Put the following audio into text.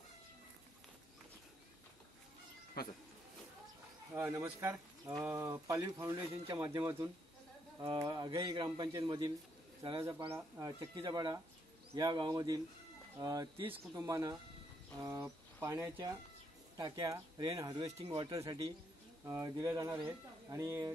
हां सर. नमस्कार. पालवी फाउंडेशनच्या माध्यमातून आघई ग्रामपंचायतमधील चलाचापाडा, चक्कीचापाडा या गावामधील 30 कुटुंबांना पाण्याच्या टाक्या रेन हार्वेस्टिंग वॉटरसाठी दिल्या जाणार आहेत आणि.